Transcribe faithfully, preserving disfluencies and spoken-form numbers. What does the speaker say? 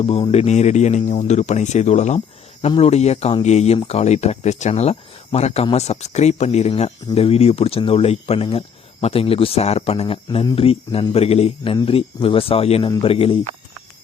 கொண்டு நேரடியாக நீங்கள் வந்து விற்பனை செய்து கொள்ளலாம். நம்மளுடைய காங்கேயம் காலை டிராக்டர்ஸ் சேனலை மறக்காமல் சப்ஸ்கிரைப் பண்ணிடுங்க. இந்த வீடியோ பிடிச்சிருந்தா லைக் பண்ணுங்கள், மற்றவங்களுக்கு ஷேர் பண்ணுங்கள். நன்றி நண்பர்களே, நன்றி விவசாய நண்பர்களே.